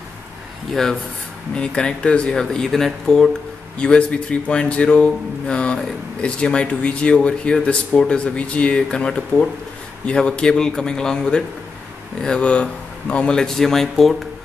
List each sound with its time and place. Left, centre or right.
1.5 s speech: centre